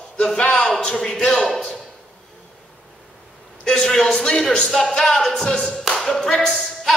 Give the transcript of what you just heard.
The vow to rebuild. Israel's leader stepped out and says, the bricks have